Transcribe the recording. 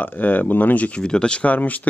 Bundan önceki videoda çıkarmıştık.